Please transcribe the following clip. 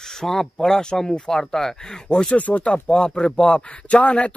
सांप बड़ा सा मुंह फाड़ता है, वैसे सोचता बाप रे बाप, जान है।